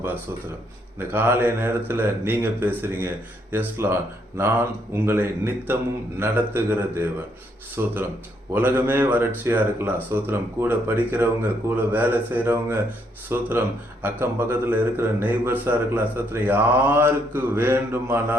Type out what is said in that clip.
சோத்திரம். இந்த காலை நேரத்தில் நீங்க பேசுறீங்க. எஸ் லார்ட், நான் உங்களை நித்தமும் நடத்துகிற தேவன். சோத்திரம். உலகமே வறட்சியா இருக்கலாம். சோத்திரம். கூட படிக்கிறவங்க, கூட வேலை செய்யறவங்க, சோத்திரம், அக்கம் பக்கத்துல இருக்கிற நெய்பர்ஸா இருக்கலாம். சோத்திரம். யாருக்கு வேண்டுமானாலும்.